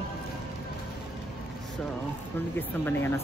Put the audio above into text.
So let me get some bananas.